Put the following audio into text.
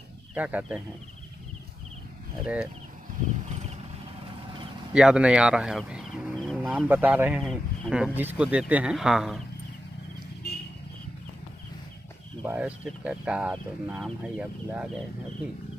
क्या कहते हैं, अरे याद नहीं आ रहा है अभी, नाम बता रहे हैं हम लोग जिसको देते हैं। हाँ हाँ, बायोस्टेट का तो नाम है या भुला गए हैं अभी।